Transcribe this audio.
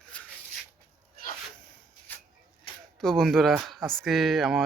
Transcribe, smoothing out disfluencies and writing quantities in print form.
তো বন্ধুরা, আজকে আমার।